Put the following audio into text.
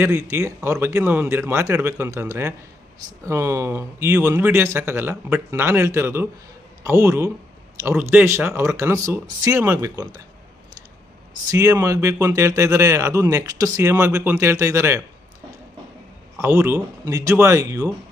ರೀತಿ ಅವ್ರ ಬಗ್ಗೆ ನಾವು ಒಂದೆರಡು ಮಾತಾಡಬೇಕು ಅಂತಂದರೆ ಈ ಒಂದು ವಿಡಿಯೋ ಸಾಕಾಗಲ್ಲ. ಬಟ್ ನಾನು ಹೇಳ್ತಿರೋದು ಅವ್ರ ಉದ್ದೇಶ, ಅವರ ಕನಸು CM ಆಗಬೇಕು ಅಂತ. CM ಆಗಬೇಕು ಅಂತ ಹೇಳ್ತಾ ಇದ್ದಾರೆ. ಅದು ನೆಕ್ಸ್ಟ್ CM ಆಗಬೇಕು ಅಂತ ಹೇಳ್ತಾ ಇದ್ದಾರೆ. ಅವರು ನಿಜವಾಗಿಯೂ.